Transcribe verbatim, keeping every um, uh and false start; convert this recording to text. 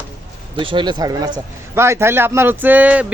দুইশো হইলে ছাড়বেন। আচ্ছা ভাই, তাহলে আপনার হচ্ছে।